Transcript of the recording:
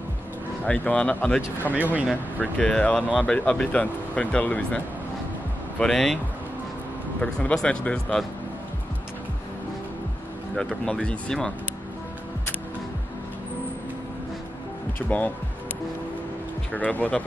Aí então à noite fica meio ruim, né? Porque ela não abre tanto pra entrar a luz, né? Porém, tô gostando bastante do resultado. Já tô com uma luz em cima, ó. Muito bom. Acho que agora eu vou voltar.